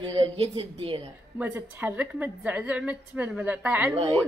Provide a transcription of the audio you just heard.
ديرها هي تديرها. ما تتحرك ما تزعزع ما تململ، عطيها.